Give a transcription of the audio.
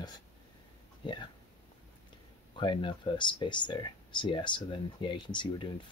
Quite enough space there. So yeah, so then yeah, you can see we're doing